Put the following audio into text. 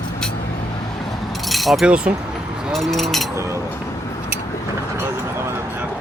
Afiyet olsun. Sağ olun.